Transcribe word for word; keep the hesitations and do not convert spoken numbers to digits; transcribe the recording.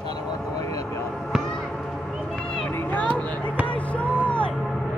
Trying to work our way up, y'all. We need y'all for that. It's not short.